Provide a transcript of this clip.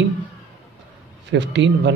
15 1।